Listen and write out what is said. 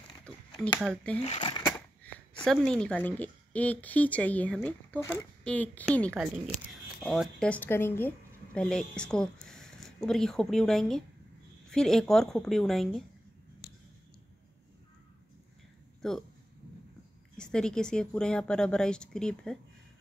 तो निकालते हैं, सब नहीं निकालेंगे, एक ही चाहिए हमें, तो हम एक ही निकालेंगे और टेस्ट करेंगे। पहले इसको ऊपर की खोपड़ी उड़ाएंगे, फिर एक और खोपड़ी उड़ाएंगे। तो इस तरीके से ये पूरा यहाँ पर रबराइज्ड ग्रिप है।